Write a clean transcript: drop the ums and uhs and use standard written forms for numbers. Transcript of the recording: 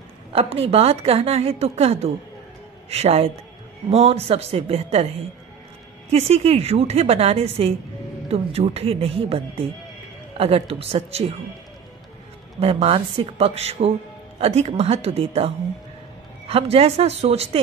अपनी बात कहना है तो कह दो, शायद मौन सबसे बेहतर है। किसी के झूठे बनाने से तुम झूठे नहीं बनते अगर तुम सच्चे हो। मैं मानसिक पक्ष को अधिक महत्व देता हूँ। हम जैसा सोचते।